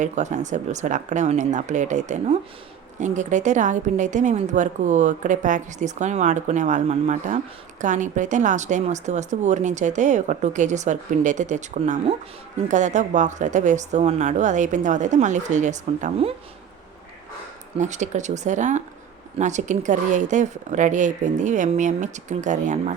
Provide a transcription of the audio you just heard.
కోసం ఎంతసేపు చూసాడు, అక్కడే ఉండింది ఆ ప్లేట్ అయితేను. ఇంక ఇక్కడైతే రాగి పిండి అయితే మేము ఇంతవరకు ఇక్కడే ప్యాకెట్స్ తీసుకొని వాడుకునే వాళ్ళం అనమాట. కానీ ఇప్పుడైతే లాస్ట్ టైం వస్తూ వస్తూ ఊరి నుంచి అయితే ఒక 2 kgs వరకు పిండి అయితే తెచ్చుకున్నాము. ఇంకా అదైతే ఒక బాక్స్లో అయితే వేస్తూ ఉన్నాడు. అది అయిపోయిన తర్వాత అయితే మళ్ళీ ఫిల్ చేసుకుంటాము. నెక్స్ట్ ఇక్కడ చూసారా, నా చికెన్ కర్రీ అయితే రెడీ అయిపోయింది. ఎమ్మి ఎమ్మి చికెన్ కర్రీ అనమాట.